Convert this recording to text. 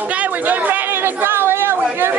Okay, we get ready to go here. We get